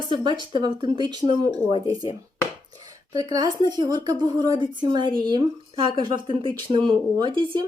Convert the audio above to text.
Бачите, в автентичному одязі. Прекрасна фігурка Богородиці Марії, також в автентичному одязі.